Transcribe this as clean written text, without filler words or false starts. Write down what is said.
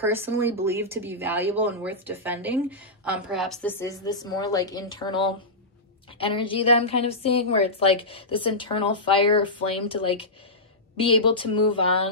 Personally believe to be valuable and worth defending. Perhaps this is this more like internal energy that I'm kind of seeing, where it's like this internal fire or flame to like be able to move on.